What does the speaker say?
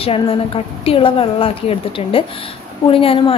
നല്ല കട്ടിയുള്ള വെള്ളമാക്കി എടുത്തിട്ടുണ്ട്. പുളി ഞാൻ